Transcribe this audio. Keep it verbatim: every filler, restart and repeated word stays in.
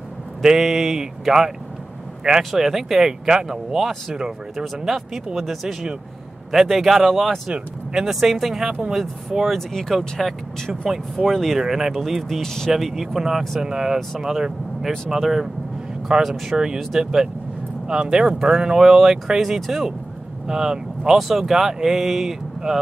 They got, actually, I think they got in a lawsuit over it. There was enough people with this issue that they got a lawsuit. And the same thing happened with Ford's Ecotec two point four liter, and I believe the Chevy Equinox and uh, some other, maybe some other cars I'm sure used it, but um, they were burning oil like crazy too. Um, also got a, a